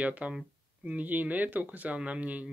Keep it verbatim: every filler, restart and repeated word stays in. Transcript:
Я там ей на это указал, она мне.